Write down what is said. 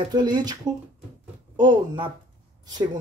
Elíptico ou na segunda.